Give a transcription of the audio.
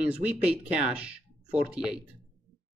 Means we paid cash 48.